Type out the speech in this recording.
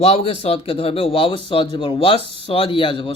ওয়াওকে সদকে ধরবে, ওয়াও সদ জবর ওয়াস, সদ ইয়া জবর।